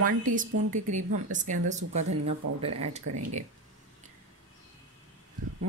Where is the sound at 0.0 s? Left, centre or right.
Right.